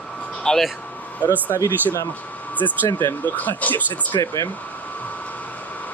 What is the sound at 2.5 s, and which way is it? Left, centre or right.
Speech, left.